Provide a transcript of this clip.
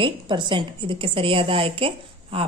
8%. ಇದಕ್ಕೆ ಸರಿಯಾದ ಆಯ್ಕೆ.